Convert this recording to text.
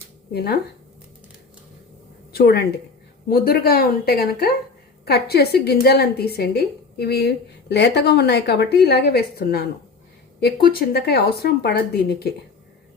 ఇలా చూడండి, ముదురుగా ఉంటే కనుక కట్ చేసి గింజలను తీసేయండి. ఇవి లేతగా ఉన్నాయి కాబట్టి ఇలాగే వేస్తున్నాను. ఎక్కువ చింతకాయ అవసరం పడదు దీనికి.